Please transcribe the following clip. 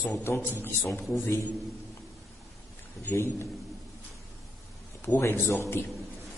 Sont authentiques, qui sont prouvés. Pour exhorter.